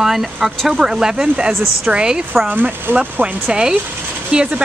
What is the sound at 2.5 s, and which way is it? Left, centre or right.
Speech, right.